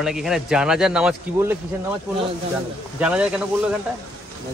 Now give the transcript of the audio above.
নাকি এখানে জানাজার নামাজ কি বললে, কিসের নামাজ পড়লো? জানাজা কেন বললো এখানটায়?